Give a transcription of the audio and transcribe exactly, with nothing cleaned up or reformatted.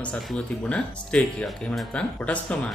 සතුව තිබුණ ස්ටේක් එකක්. එහෙම නැත්නම් කොටස් ප්‍රමාණය.